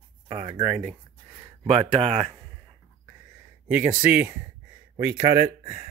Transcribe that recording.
Grinding. But you can see we cut it.